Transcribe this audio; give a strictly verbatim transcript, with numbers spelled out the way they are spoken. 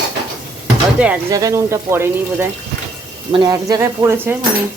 হয়তো এক জায়গায় নুনটা পড়েনি বোধহয়, মানে এক জায়গায় পড়েছে, মানে।